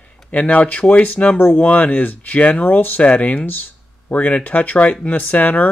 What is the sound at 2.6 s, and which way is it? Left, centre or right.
Speech, left.